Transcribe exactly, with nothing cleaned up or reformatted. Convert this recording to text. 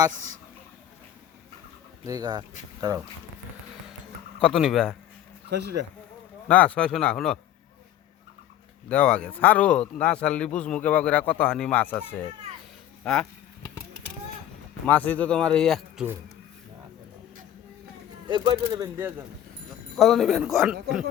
মাছ দেখা দাঁড়াও, কত নিবে? ছয়শো টাকা। না, ছয়শো না, শোনো, দেও আগে, ছাড়ো না, ছাড়লি বুঝমু কেবা করে কত হানি মাছ আছে। হ্যাঁ, মাছই তো তোমার এই একটু। কত নেবেন কোন?